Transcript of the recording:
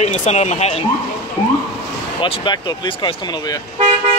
In the center of Manhattan. Watch your back though, police cars coming over here.